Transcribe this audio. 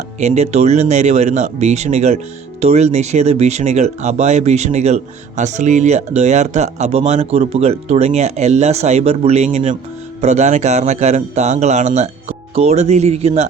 എൻ്റെ തൊഴിലിന് നേരെ വരുന്ന ഭീഷണികൾ, തൊഴിൽ നിഷേധ ഭീഷണികൾ, അപായ ഭീഷണികൾ, അശ്ലീല ദ്വയാർത്ഥ അപമാനക്കുറിപ്പുകൾ തുടങ്ങിയ എല്ലാ സൈബർ ബുള്ളിയിങ്ങിനും പ്രധാന കാരണക്കാരൻ താങ്കളാണെന്ന് കോടതിയിലിരിക്കുന്ന.